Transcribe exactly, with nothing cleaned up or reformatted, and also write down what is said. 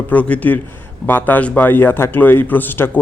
প্রকৃতির বাতাস বা ইয়া থাকলেও এই প্রসেসটা।